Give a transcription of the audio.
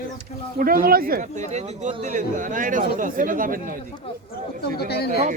উঠে চলাইছে।